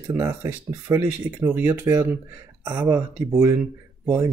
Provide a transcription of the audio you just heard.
Nachrichten völlig ignoriert werden, aber die Bullen wollen